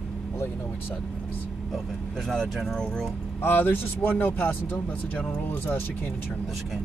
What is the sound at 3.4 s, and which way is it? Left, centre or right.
Speech, left.